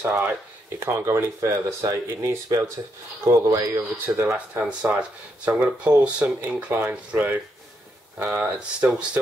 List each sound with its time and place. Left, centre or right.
0.0 s speech: centre
0.7 s speech: right
4.1 s speech: right
4.6 s speech: centre